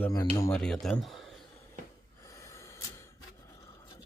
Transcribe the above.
Element numer 1.